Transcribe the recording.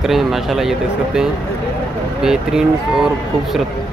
करें माशाल्लाह, ये देख सकते हैं बेहतरीन और खूबसूरत।